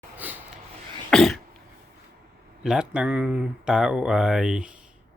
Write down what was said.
Lahat ng tao ay